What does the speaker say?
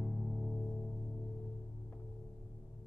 (no speech)